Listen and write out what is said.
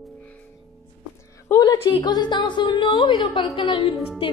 Hola chicos, estamos en un nuevo video para el canal y en este